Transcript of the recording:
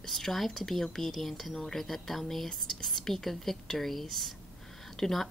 Strive to be obedient in order that thou mayest speak of victories. Do not